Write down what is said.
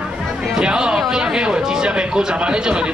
听好，叫咱客户一双卖90万，你种。